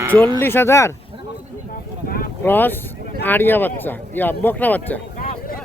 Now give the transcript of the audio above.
40,000। Cross Aria বাচ্চা, ইয়া বকনা বাচ্চা।